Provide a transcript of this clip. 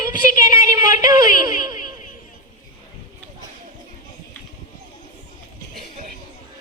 खूप शिकेन आणि मोठं होईन.